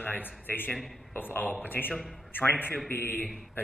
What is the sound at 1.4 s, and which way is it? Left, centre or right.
Speech, left.